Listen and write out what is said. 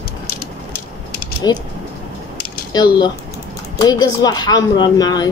يلا إيه الجزمة الحمرا اللي معايا؟